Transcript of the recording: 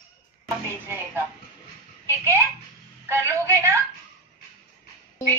Page रहेगा, ठीक है? कर लोगे ना?